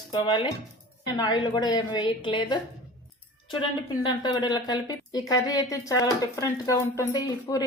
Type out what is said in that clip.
వేసుకోవాలి. నేను ఆయిల్ కూడా ఏమి వేయట్లేదు. చూడండి, పిండి అంతా కూడా ఇలా కలిపి ఈ కర్రీ అయితే చాలా డిఫరెంట్గా ఉంటుంది. ఈ పూరి.